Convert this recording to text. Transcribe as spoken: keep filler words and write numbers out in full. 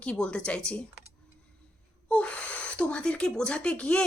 কি বলতে চাইছি। উফ, তোমাদেরকে বোঝাতে গিয়ে।